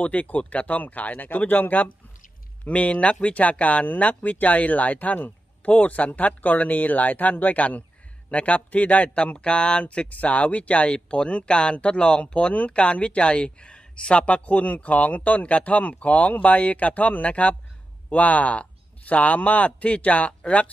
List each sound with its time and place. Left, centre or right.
0.0 s a man's voice: left